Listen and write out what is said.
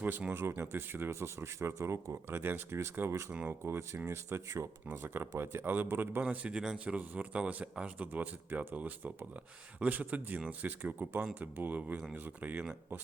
8 жовтня 1944 року радянські війська вийшли на околиці міста Чоп на Закарпатті, але боротьба на цій ділянці розгорталася аж до 25 листопада. Лише тоді нацистські окупанти були вигнані з України.